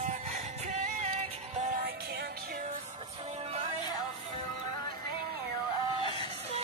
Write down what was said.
Pick, but I can't choose between my health and losing you.